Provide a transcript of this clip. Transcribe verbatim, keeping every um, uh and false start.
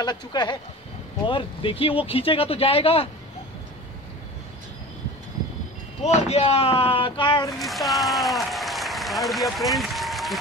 लग चुका है और देखिए वो खींचेगा तो जाएगा। हो गया, काट दिया, काट दिया फ्रेंड्स।